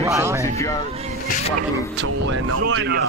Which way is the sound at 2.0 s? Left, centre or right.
Right.